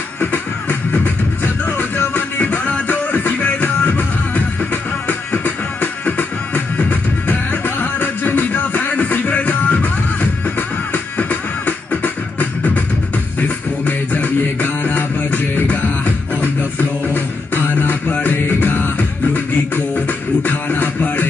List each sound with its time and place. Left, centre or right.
0.2 s music: left
19.3 s beatboxing: left